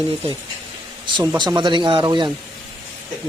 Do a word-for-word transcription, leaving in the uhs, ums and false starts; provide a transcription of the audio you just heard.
Ito eh. Zumba sa madaling araw yan.